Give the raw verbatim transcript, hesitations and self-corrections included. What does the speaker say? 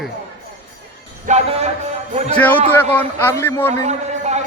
যেহেতু এখন early morning.